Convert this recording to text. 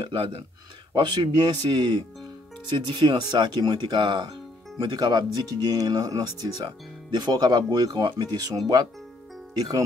Ladan. W ap swiv byen, se diferans sa ke mwen te kapab di ki genyen nan stil sa. Defwa ou kapab gon ekran w ap mete sou yon bwat, ekran.